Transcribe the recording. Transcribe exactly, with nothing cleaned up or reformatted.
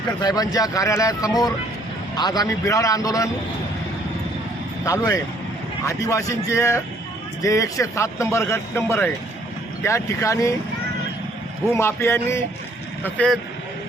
साहेबांच्या कार्यालयासमोर आज आम्ही बिराड आंदोलन चालू आहे. आदिवासींचे जे एकशे सात नंबर गट नंबर आहे, त्या ठिकाणी भूमाफियांनी तसेच.